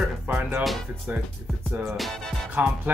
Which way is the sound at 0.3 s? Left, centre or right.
Right.